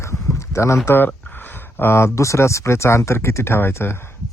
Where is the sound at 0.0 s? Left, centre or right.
Left.